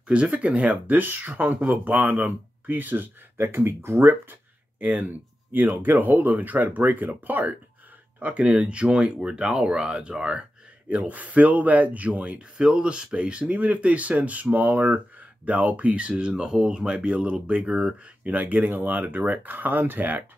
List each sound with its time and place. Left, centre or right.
0.1 s speech: right
3.3 s speech: right
4.1 s speech: right
8.2 s speech: right